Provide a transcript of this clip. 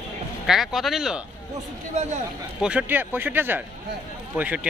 কাকা কত নিল? 65,000। 65,000? 65।